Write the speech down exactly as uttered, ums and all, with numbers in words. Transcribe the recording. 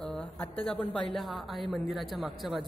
आत्ताच आपण पाहिलं, हा आहे मंदिराच्या मागच्या बाजू.